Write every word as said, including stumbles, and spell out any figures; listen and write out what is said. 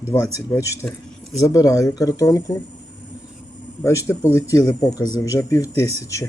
двадцять, бачите? Забираю картонку. Бачите, полетіли покази вже пів тисячі.